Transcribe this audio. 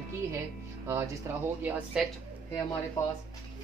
की है, जिस तरह हो गया सेट है हमारे पास।